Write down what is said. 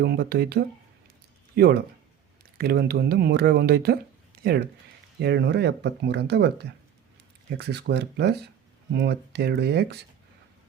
9 ಹೋಯ್ತು 7, ಕೆಲವೊಂದು ಒಂದು, ಮೂರರಾಗ ಒಂದು ಹೋಯ್ತು 2, 273 ಅಂತ ಬರುತ್ತೆ. X square plus 32 X.